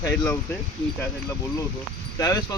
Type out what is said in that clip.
साईडला होते, मी त्या साईडला बोललो होतो त्यावेळेस.